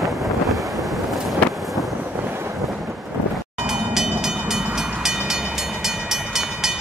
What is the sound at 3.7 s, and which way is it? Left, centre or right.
Train, centre.